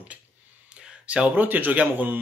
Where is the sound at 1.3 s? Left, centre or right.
Right.